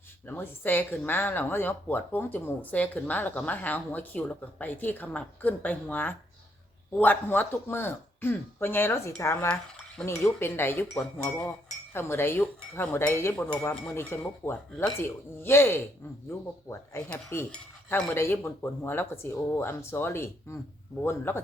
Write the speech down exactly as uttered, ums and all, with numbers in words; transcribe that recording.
แล้วมันก็สิแซ่ขึ้นมาแล้วมันก็สิมาปวดโพรงจมูกแซ่ขึ้นมาแล้วก็มาหาหัวคิ้วแล้วก็ไปที่ขมับขึ้นไปหัว ปวดหัวทุกมื้อ พอไงเราสิถามว่ามื้อนี้ you เป็นใด you ปวดหัวบ่ถ้ามื้อใด you ถ้ามื้อใดยายบนบอกว่ามื้อนี้ฉันบ่ปวดแล้วสิเย่อืม you บ่ปวด I happy ถ้ามื้อใดยายบนปวดหัวแล้วก็สิโอ้ I'm sorry อืมบนแล้วก็